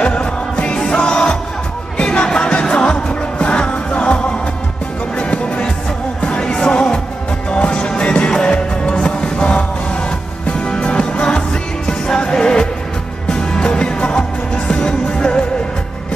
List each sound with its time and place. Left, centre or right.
0.0 s music: left